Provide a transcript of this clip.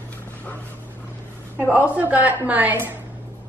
I've also got my